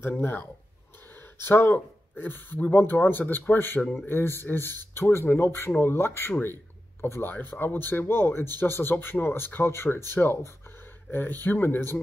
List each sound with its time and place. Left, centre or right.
0.0 s speech: left